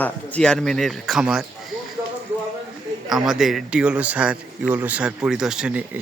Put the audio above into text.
চেয়ারম্যানের খামার। আমাদের ডিওলো sir, yellow sir পরিদর্শনে।